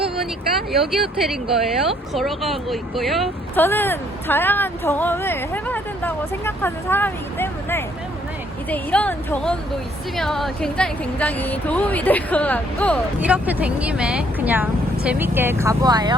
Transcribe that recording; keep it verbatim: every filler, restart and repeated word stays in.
보니까 여기 호텔인 거예요. 걸어가고 있고요. 저는 다양한 경험을 해봐야 된다고 생각하는 사람이기 때문에 때문에 이제 이런 경험도 있으면 굉장히 굉장히 도움이 될 것 같고 이렇게 된 김에 그냥 재밌게 가보아요.